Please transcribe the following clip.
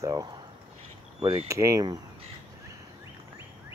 Though. But it came.